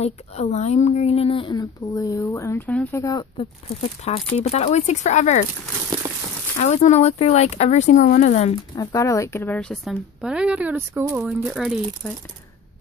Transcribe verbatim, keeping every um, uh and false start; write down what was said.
Like a lime green in it and a blue. And I'm trying to figure out the perfect passy, but that always takes forever. I always want to look through like every single one of them. I've got to like get a better system, but I gotta go to school and get ready. But.